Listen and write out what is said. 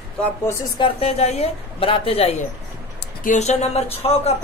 तो आप कोशिश करते जाइए, बनाते जाइए। क्वेश्चन नंबर 6 का।